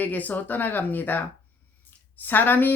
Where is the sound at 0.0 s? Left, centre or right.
Left.